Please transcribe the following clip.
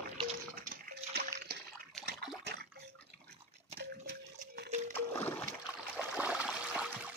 (no speech)